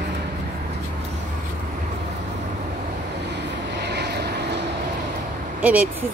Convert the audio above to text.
Evet, siz.